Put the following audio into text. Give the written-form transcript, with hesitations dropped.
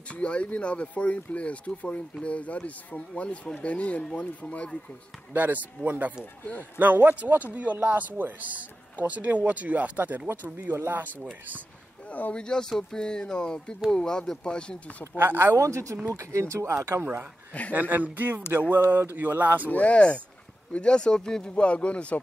I even have a foreign players, two foreign players. That is from one is from Benin and one is from Ivory Coast. That is wonderful. Yeah. Now, what will be your last words? Considering what you have started, what will be your last words? We just hoping people who have the passion to support. I want you to look into our camera and give the world your last words. Yeah, we just hoping people are going to support.